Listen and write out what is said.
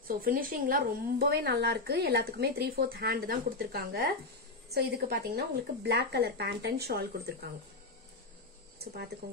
So ஃபினிஷிங்லாம் ரொம்பவே நல்லா இருக்கு. எல்லாத்துக்குமே 3/4 ஹேண்ட் தான் கொடுத்துருக்காங்க. ஸோ இதுக்கு பார்த்தீங்கன்னா உங்களுக்கு Black colour pant and shawl கொடுத்துருக்காங்க. ஸோ பார்த்துக்கோங்க.